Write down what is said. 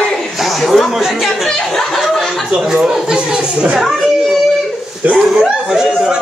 Oui, moi je.